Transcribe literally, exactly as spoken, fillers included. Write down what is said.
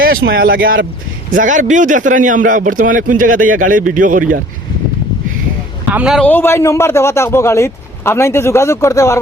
বেশ মায়া লাগে। আর জায়গার ভিউ দেখতে নি আমরা বর্তমানে কোন জায়গাতে ইয়া গাড়ির ভিডিও করি। আর আপনার ও ভাই নম্বর দেওয়া থাকবো গাড়িত, আপনার যোগাযোগ করতে পারবো।